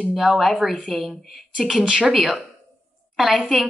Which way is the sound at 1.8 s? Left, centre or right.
Centre.